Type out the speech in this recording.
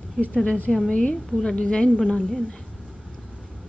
इस तरह से हमें ये पूरा डिज़ाइन बना लेना है।